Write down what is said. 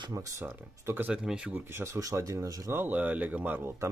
Аксессуарами. Что касательно минифигурки, сейчас вышел отдельный журнал Lego Marvel, там